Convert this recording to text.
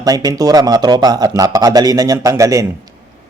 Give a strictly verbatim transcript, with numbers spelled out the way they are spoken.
Na yung pintura, mga tropa, at napakadali na niyang tanggalin.